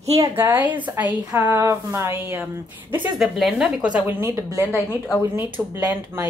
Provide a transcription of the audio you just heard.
Here guys, I have my this is the blender, because I will need a blender. I will need to blend my